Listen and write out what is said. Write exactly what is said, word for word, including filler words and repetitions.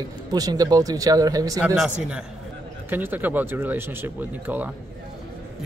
Pushing the ball to each other. Have you seen this? I've not seen that. Can you talk about your relationship with Nikola?